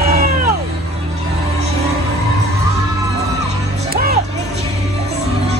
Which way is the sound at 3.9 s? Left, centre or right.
Right.